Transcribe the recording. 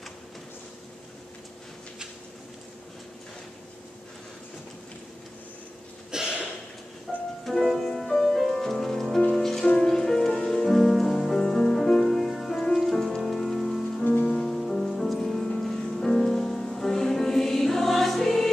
I may not be.